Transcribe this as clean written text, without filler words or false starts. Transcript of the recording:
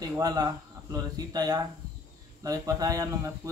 Igual a Florecita ya, la vez pasada ya no me pude.